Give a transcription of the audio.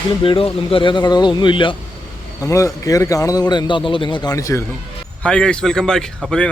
ഒരിക്കലും പേടോ നമുക്കറിയാവുന്ന കടകളോ ഒന്നുമില്ല. നമ്മൾ കയറി കാണുന്നത് കൂടെ എന്താണെന്നുള്ളത് നിങ്ങളെ കാണിച്ചു തരുന്നു. Hi guys, welcome back. അപ്പോൾ.